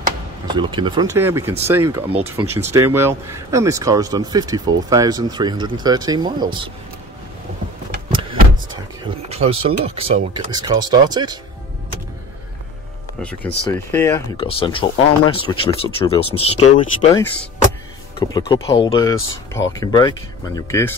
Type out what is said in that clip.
As we look in the front here, we can see we've got a multifunction steering wheel, and this car has done 54,313 miles. Let's take a closer look. So we'll get this car started. As we can see here, you've got a central armrest which lifts up to reveal some storage space, a couple of cup holders, parking brake, manual gear.